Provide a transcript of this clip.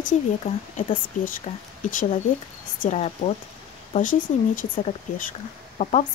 Века – это спешка, и человек, стирая пот, по жизни мечется, как пешка, попав.